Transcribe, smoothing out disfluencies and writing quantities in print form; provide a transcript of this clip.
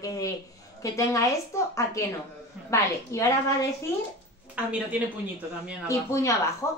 Que tenga esto a que no. Vale, y ahora va a decir... Ah, mira, tiene puñito también abajo. Y puño abajo.